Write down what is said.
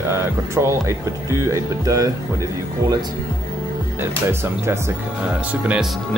Control, 8BitDo, 8BitDo, whatever you call it. It plays some classic Super NES,